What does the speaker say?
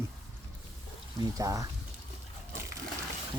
นี่จ๋า